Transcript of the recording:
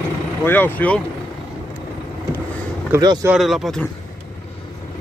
O iau și eu, că vreau să o arăt la patron.